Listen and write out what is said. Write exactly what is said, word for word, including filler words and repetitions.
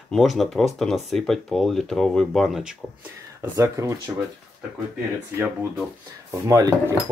Можно просто насыпать пол-литровую баночку. Закручивать такой перец я буду в маленький.